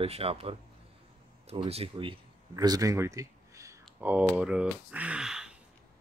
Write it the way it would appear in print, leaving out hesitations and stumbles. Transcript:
यहाँ पर थोड़ी सी हुई, ड्रिजलिंग हुई थी और।